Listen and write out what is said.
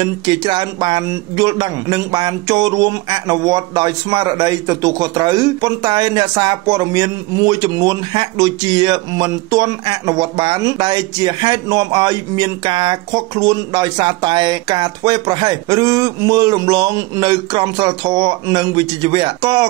ជាច្រើនបានយល់ដឹងនិងបានចូលរួមអនុវត្តដោយស្មារតីទទួលខុសត្រូវ ប៉ុន្តែអ្នកសារព័ត៌មានមួយចំនួនហាក់ដូចជាមិនទាន់អនុវត្តបាន ដែលជាហេតុនាំឲ្យមានការឃាត់ខ្លួនដោយសារតែការធ្វេសប្រហែសឬមើលរំលងនៅក្រមសីលធម៌និងវិជ្ជាជីវៈ។ ក៏